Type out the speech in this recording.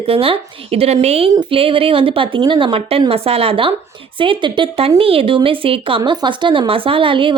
இருக்குங்க. இதோட மெயின் ஃப்ளேவரே வந்து பார்த்திங்கன்னா அந்த மட்டன் மசாலா தான். சேர்த்துட்டு தண்ணி எதுவுமே சேர்க்காம ஃபஸ்ட்டு அந்த மசாலாலேயே.